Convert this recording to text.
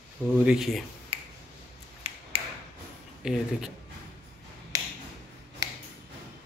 तो देखिए, ये देखिए।